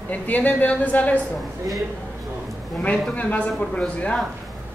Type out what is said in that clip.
¿Entienden de dónde sale esto? Sí. Momentum es masa por velocidad.